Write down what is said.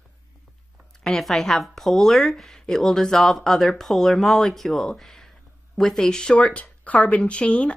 And if I have polar, it will dissolve other polar molecule. With a short carbon chain,